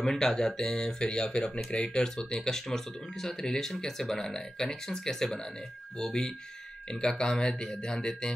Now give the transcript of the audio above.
आ जाते हैं फिर, या फिर अपने क्रेडिटर्स होते हैं, कस्टमर्स होते हैं, उनके साथ रिलेशन कैसे बनाना है, कनेक्शंस कैसे बनाने हैं, वो भी इनका काम है, ध्यान देते हैं।